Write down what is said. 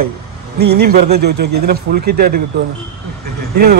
നീ ഇനിയും വെറുതെ ചോദിച്ചു നോക്കി ഇതിനെ ഫുൾ കിറ്റ് ആയിട്ട് കിട്ടുമെന്ന്. ഇനി.